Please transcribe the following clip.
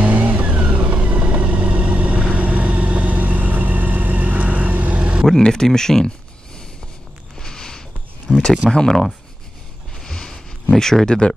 What a nifty machine. Let me take my helmet off. Make sure I did that.